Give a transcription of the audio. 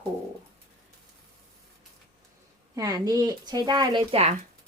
โหนี่ใช้ได้เลยจ้ะ